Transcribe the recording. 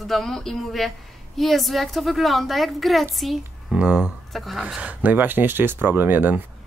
Do domu i mówię, Jezu, jak to wygląda, jak w Grecji. No. Zakochałam się. No i właśnie jeszcze jest problem jeden.